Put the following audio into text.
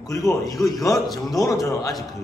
그리고 이거 정도는 저는 아직.